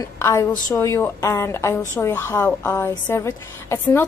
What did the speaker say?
I will show you, and I will show you how I serve it. It's not.